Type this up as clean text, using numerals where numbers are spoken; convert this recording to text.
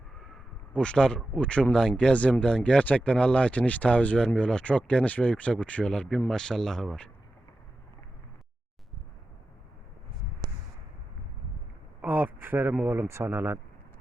Kuşlar uçumdan, gezimden gerçekten Allah için hiç taviz vermiyorlar. Çok geniş ve yüksek uçuyorlar. Bin maşallahı var. Aferin oğlum sana lan.